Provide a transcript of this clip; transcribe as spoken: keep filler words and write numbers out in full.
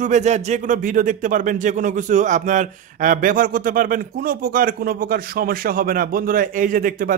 ইউটিউবে যা যে কোনো ভিডিও দেখতে পারবেন, যে কোনো কিছু আপনার ব্যবহার করতে পারবেন, কোনো প্রকার কোনো প্রকার সমস্যা হবে না। বন্ধুরা, এই যে দেখতে পাচ্ছেন।